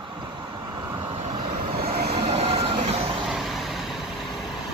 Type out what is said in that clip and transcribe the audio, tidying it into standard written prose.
(no speech)